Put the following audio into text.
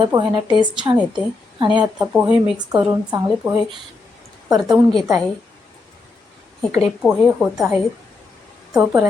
पोह्यांना taste छान येते. आणि आता पोहे मिक्स करून चांगले पोहे परतवून घेत आहे. इकडे पोहे होत आहेत तोपर्यंत.